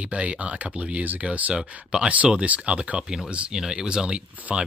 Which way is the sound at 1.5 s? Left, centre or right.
Centre.